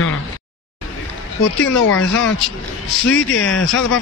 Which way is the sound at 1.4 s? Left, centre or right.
Left.